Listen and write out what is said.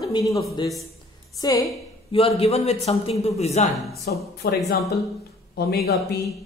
The meaning of this? Say you are given with something to resign. So for example, omega p.